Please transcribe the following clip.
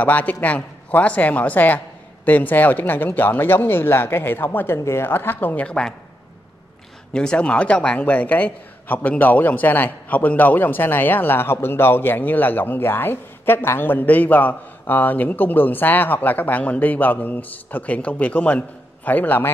Ba chức năng: khóa xe, mở xe, tìm xe và chức năng chống trộm. Nó giống như là cái hệ thống ở trên kia SH luôn nha các bạn. Nhượng sẽ mở cho bạn về cái hộp đựng đồ của dòng xe này. Hộp đựng đồ của dòng xe này á, là hộp đựng đồ dạng như là rộng rãi. Các bạn mình đi vào những cung đường xa hoặc là các bạn mình đi vào những thực hiện công việc của mình phải là mang.